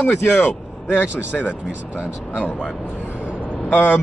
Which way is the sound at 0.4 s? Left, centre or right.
Left.